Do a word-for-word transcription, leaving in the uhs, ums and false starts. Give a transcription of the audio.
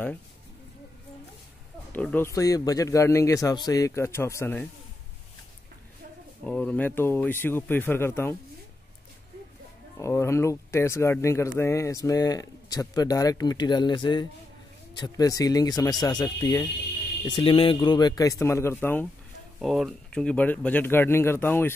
है। तो दोस्तों ये बजट गार्डनिंग के हिसाब से एक अच्छा ऑप्शन है और मैं तो इसी को प्रीफर करता हूँ। और हम लोग टेरेस गार्डनिंग करते हैं, इसमें छत पर डायरेक्ट मिट्टी डालने से छत पे सीलिंग की समस्या आ सकती है, इसलिए मैं ग्रो बैग का इस्तेमाल करता हूँ। और चूँकि बजट गार्डनिंग करता हूँ।